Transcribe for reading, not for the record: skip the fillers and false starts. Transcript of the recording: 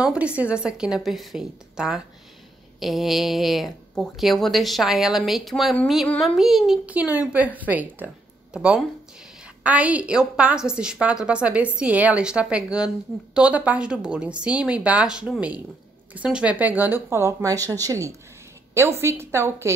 Não precisa essa quina perfeita, tá? Porque eu vou deixar ela meio que uma mini quina imperfeita, tá bom? Aí, eu passo essa espátula pra saber se ela está pegando em toda a parte do bolo, em cima, embaixo e no meio. Porque se não estiver pegando, eu coloco mais chantilly. Eu vi que tá ok.